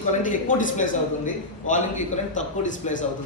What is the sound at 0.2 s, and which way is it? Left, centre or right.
A man's voice, left.